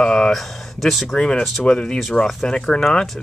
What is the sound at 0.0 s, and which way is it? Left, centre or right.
Speech, centre.